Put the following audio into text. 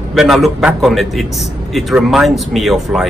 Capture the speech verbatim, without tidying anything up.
When I look back on it, it's it reminds me of like.